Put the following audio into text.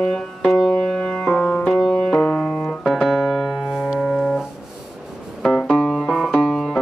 (no speech)